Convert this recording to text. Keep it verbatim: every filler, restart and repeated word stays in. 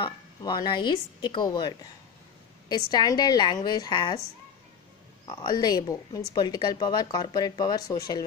Vana is a coward. A standard language has all the above, means political power, corporate power, social.